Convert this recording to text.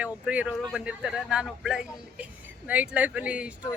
ಒಬ್ರು ಇರೋರು ಬಂದಿರ್ತಾರೆ, ನಾನು ಒಬ್ಳ ಇಲ್ಲಿ ನೈಟ್ ಲೈಫಲ್ಲಿ ಇಷ್ಟು.